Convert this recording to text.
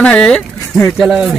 है। चलो।